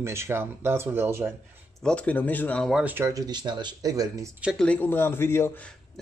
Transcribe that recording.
Misgaan, laten we wel zijn. Wat kun je nou misdoen aan een wireless charger die snel is? Ik weet het niet. Check de link onderaan de video.